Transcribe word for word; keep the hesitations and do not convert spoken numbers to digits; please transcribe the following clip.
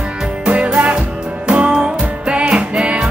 Well, I won't back down.